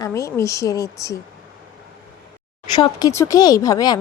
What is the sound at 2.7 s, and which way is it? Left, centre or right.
Speech, centre.